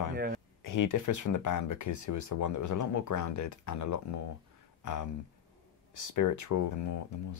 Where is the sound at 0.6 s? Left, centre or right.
Left.